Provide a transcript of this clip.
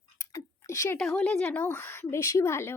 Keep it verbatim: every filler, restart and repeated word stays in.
সেটা হলে যেন বেশি ভালো।